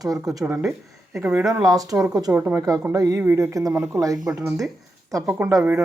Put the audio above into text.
వరకు చూడండి. ఇక వీడియోను లాస్ట్ వరకు చూడటమే కాకుండా ఈ వీడియో కింద మనకు లైక్ బటన్ ఉంది, తప్పకుండా వీడియో.